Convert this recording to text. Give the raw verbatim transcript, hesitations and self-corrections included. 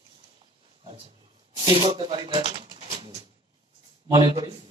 আচ্ছা, কি করতে পারি দেখো, মনে করি।